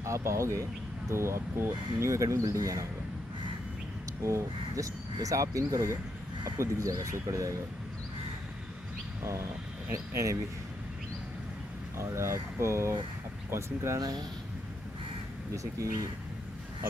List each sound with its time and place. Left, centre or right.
0.0 s speech: right
4.2 s speech: right
9.2 s speech: right
12.0 s speech: right
15.5 s speech: right